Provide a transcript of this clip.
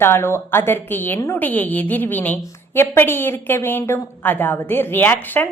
அதற்கு என்னுடைய எதிர்வினை எப்படி இருக்க வேண்டும்? அதாவது ரியாக்ஷன்.